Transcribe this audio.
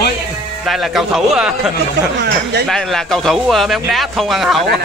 Đây là cầu thủ, đây là cầu thủ bóng đá thôn An Hậu.